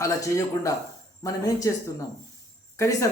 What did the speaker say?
అలా చేయకుండా మనం ఏం చేస్తున్నాం? కనీసం.